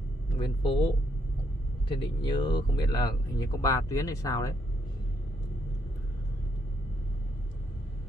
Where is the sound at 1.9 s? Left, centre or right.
Centre.